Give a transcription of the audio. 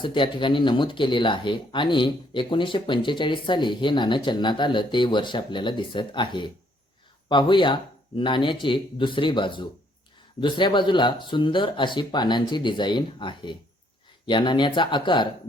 असं त्या ठिकाणी नमूद केलेलं आहे आणि 1945 साली हे नाणं चलनात आलं ते वर्ष आपल्याला दिसत आहे. पाहूया नाण्याची दुसरी बाजू. दुसऱ्या बाजूला सुंदर अशी पानांची डिझाईन आहे. या नाण्याचा आकार.